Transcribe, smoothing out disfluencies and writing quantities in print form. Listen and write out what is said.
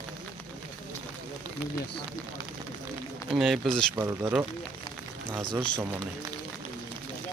Ина бизиш, бародаро, 1000 сомонӣ.